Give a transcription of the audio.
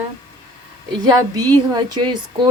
Я бігла через.